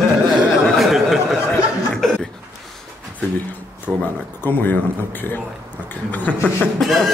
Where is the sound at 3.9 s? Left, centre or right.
Centre.